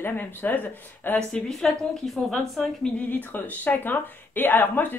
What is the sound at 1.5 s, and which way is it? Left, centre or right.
A woman's voice, centre.